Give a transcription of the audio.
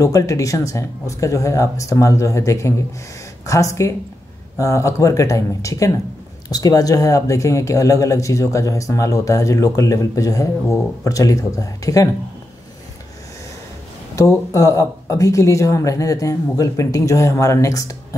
Local traditions हैं उसका जो है आप इस्तेमाल जो है देखेंगे, खास के अकबर के टाइम में, ठीक है ना। उसके बाद जो है आप देखेंगे कि अलग अलग चीज़ों का जो है इस्तेमाल होता है जो लोकल लेवल पे जो है वो प्रचलित होता है, ठीक है ना। तो अब अभी के लिए जो हम रहने देते हैं। मुगल पेंटिंग जो है हमारा नेक्स्ट।